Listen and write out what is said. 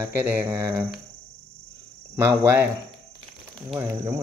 Cái đèn màu vàng, đúng rồi.